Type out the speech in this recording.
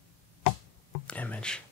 Image.